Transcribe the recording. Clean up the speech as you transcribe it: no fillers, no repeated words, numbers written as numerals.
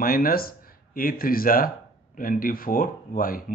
Minus a 3 za 24y.